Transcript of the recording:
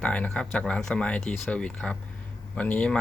ต่ายนะครับ จากร้าน Smart IT Service ครับ วันนี้มา